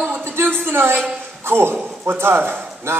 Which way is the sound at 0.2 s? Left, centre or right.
Right.